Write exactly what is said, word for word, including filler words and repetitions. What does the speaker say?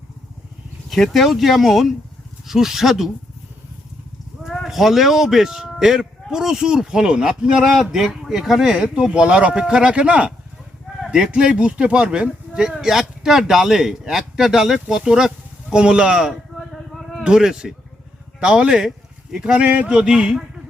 খেতেও যেমন সুস্বাদু, ফলেও বেশ, এর প্রচুর ফলন। আপনারা দেখ, এখানে তো বলার অপেক্ষা রাখে না, দেখলেই বুঝতে পারবেন যে একটা ডালে একটা ডালে কতটা কমলা ধরেছে। তাহলে এখানে যদি